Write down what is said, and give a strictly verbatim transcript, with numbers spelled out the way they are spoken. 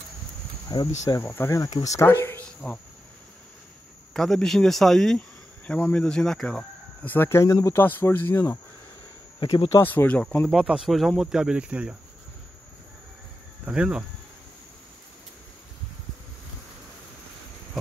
Aí observa, ó. Tá vendo aqui os cachos, ó. Cada bichinho desse aí é uma amêndoazinha daquela, ó. Essa daqui ainda não botou as florzinhas, não. Essa aqui botou as flores, ó. Quando bota as flores, olha o monte de abelha que tem aí, ó. Tá vendo, ó?